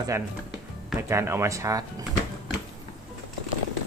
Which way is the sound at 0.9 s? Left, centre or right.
Centre.